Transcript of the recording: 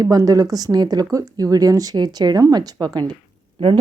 బంధువులకు, స్నేహితులకు ఈ వీడియోను షేర్ చేయడం మర్చిపోకండి.